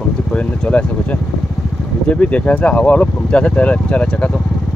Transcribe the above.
Komti kuri na cholai ase koise. Etia bi dikhi ase hawa olop komti ase tai la piche la jaga toh.